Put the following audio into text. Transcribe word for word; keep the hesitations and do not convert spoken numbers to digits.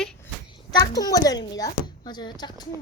짝퉁 버전입니다. 맞아요. 짝퉁.